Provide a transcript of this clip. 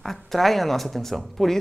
atraem a nossa atenção. Por isso,